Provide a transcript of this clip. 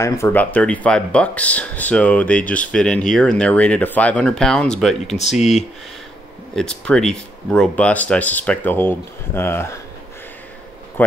Them for about 35 bucks. So they just fit in here, and they're rated to 500 pounds, but you can see it's pretty robust. I suspect they'll hold quite